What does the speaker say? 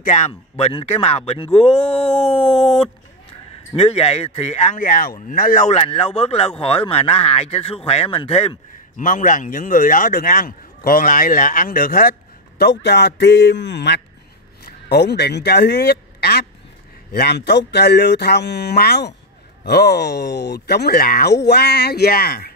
Chàm, bệnh cái màu bệnh gút. Như vậy thì ăn vào nó lâu lành lâu bớt lâu khỏi mà nó hại cho sức khỏe mình thêm. Mong rằng những người đó đừng ăn, còn lại là ăn được hết. Tốt cho tim mạch, ổn định cho huyết áp, làm tốt cho lưu thông máu, chống lão hóa da.